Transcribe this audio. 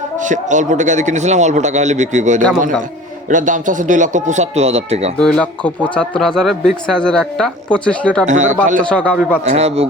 সে অল্প টাকা দিয়ে কিনেছিলাম, অল্প টাকা হলে বিক্রি করে দেবো। মানে কেমন দাম? এটার দাম চাচ্ছে 2,75,000 টাকা। 2,75,000-এ বিগ সাইজের একটা 25 লিটার দুধের বাচ্চা সহ গাভী পাচ্ছে। হ্যাঁ।